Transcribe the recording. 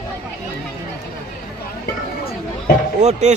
ও।